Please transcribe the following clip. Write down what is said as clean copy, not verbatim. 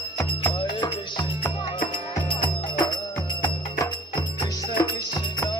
Hare Krishna, Krishna Krishna.